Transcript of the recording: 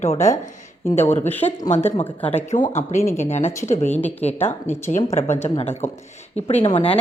இந்த ஒரு விஷயம் வந்து நமக்கு கிடைக்கும் அப்படின்னு நீங்கள் நினச்சிட்டு வேண்டி கேட்டால் நிச்சயம் பிரபஞ்சம் நடக்கும். இப்படி நம்ம.